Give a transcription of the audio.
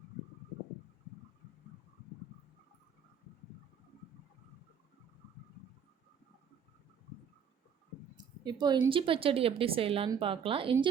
இப்போது இஞ்சி பச்சடி எப்படி செய்யலான்னு பார்க்கலாம். இஞ்சி